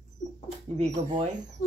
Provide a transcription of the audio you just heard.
You be a good boy?